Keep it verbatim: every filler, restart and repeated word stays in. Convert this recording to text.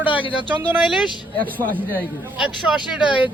টাকা কেজি। আর চন্দনা ইলিশ? একশো আশি টাকা কেজি। একশো আশি টাকা।